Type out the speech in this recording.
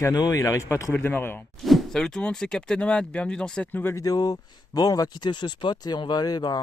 Canot, il n'arrive pas à trouver le démarreur. Salut tout le monde, c'est Captain Nomade, bienvenue dans cette nouvelle vidéo. Bon, on va quitter ce spot et on va aller.